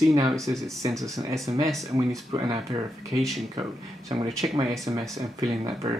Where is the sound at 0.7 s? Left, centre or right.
Centre.